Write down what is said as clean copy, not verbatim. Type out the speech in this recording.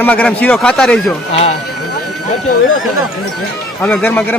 ગરમા ગરમ શીરો ખાતા રહેજો. હા. અમે ગરમા ગરમ.